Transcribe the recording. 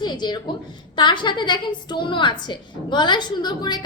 এই যে এরকম, তার সাথে দেখেন স্টোনও আছে, গলায় সুন্দর করে।